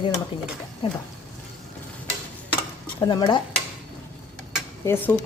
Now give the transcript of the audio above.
ഇനി നമുക്കിങ്ങെടുക്കാം കേട്ടോ. അപ്പം നമ്മുടെ ഈ.